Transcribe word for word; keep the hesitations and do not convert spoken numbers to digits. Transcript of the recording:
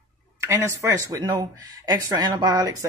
And it's fresh with no extra antibiotics.